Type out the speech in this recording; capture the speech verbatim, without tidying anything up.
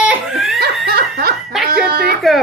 I couldn't think of.